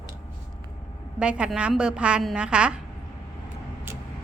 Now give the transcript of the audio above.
ใบขัดน้ำเบอร์พันนะคะ